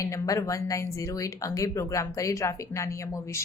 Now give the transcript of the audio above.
Number 1908 અંગે programme કરી ટ્રાફિકના નિયમો વિશે.